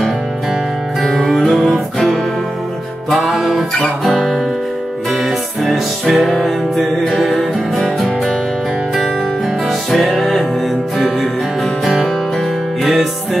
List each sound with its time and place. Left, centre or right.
1.0 s music: centre
3.1 s music: centre
9.7 s music: centre
12.9 s music: centre